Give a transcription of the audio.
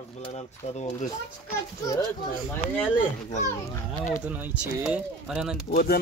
Bilan ham chiqadi bo'ldi. Yo'q, нормально. Mana o'tini ichi. Mana. O'tin.